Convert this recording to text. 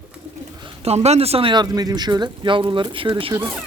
Tamam, ben de sana yardım edeyim şöyle yavruları şöyle şöyle.